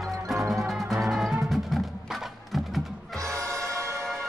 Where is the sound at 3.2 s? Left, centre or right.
Right.